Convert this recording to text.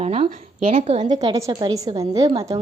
ஆனால் எனக்கு வந்து கிடைச்ச பரிசு வந்து மற்றவங்க.